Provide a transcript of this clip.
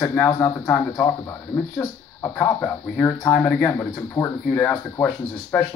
Said now's not the time to talk about it. I mean, it's just a cop-out. We hear it time and again, but it's important for you to ask the questions, especially.